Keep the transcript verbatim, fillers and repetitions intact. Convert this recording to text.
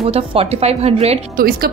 वो था forty five hundred. तो इसका।